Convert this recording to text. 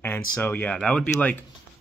And so, yeah, that would be like